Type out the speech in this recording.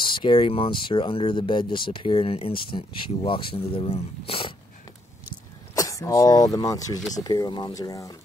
Scary monster under the bed disappear in an instant. She walks into the room. All the monsters disappear when mom's around.